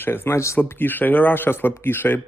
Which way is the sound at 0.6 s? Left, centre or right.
Left.